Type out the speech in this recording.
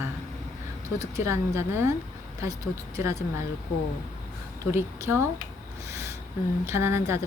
도둑질하는 자는 다시 도둑질하지 말고 돌이켜 가난한 자들.